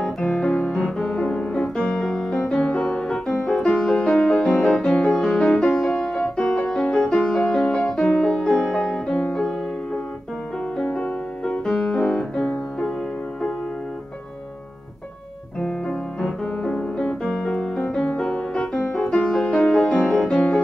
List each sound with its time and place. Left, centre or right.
0.2 s music: left
0.7 s music: centre
10.8 s music: left
11.6 s music: centre
15.6 s music: left